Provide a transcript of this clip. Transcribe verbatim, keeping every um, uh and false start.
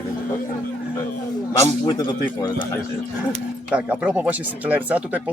Mam płytę do tej pory na chacie. Tak, a propos właśnie Settlersa, tutaj.